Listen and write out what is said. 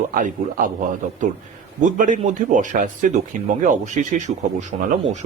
আলিপুর আবহাওয়া দপ্তর। বুধবারের মধ্যে বর্ষা আসছে দক্ষিণবঙ্গে, অবশেষে সুখবর শোনালো মৌসুম।